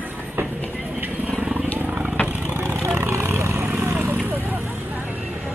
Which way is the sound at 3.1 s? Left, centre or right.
Right.